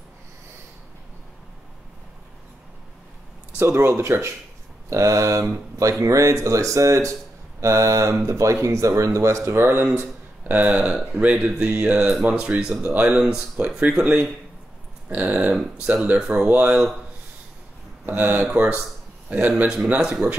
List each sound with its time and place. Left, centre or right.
3.5 s speech: right
4.8 s speech: right
10.5 s speech: right
13.2 s speech: centre
15.5 s speech: centre
15.9 s speech: right
18.0 s a man's voice: right
20.0 s speech: centre